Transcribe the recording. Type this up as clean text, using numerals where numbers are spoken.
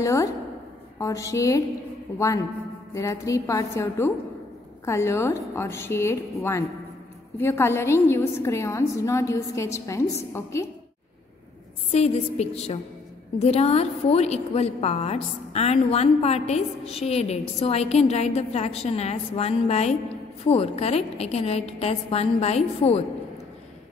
Color or shade 1. There are three parts you have to color or shade 1. If you are coloring, use crayons, do not use sketch pens. Okay. See this picture. There are four equal parts and one part is shaded. So I can write the fraction as 1 by 4, correct? I can write it as 1 by 4.